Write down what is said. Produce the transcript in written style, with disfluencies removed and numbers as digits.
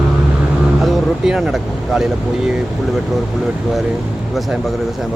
அது ஒரு ரொட்டீனாக நடக்கும். காலையில் போய் புல் வெட்டுறவர் புல் வெட்டுவார், விவசாயம் பார்க்குற விவசாயம்.